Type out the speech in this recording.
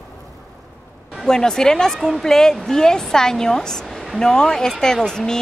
Bueno, Sirenas cumple 10 años, ¿no? Este